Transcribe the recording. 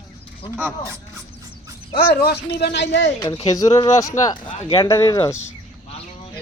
ওই রস নিবে নাইলে। খেজুরের রস না গ্যান্ডারির রস?